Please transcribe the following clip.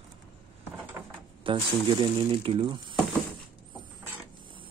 Kita singkirin ini dulu.